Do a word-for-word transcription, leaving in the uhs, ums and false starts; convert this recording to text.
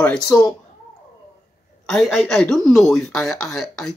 All right, so I, I, I don't know if I, I, I.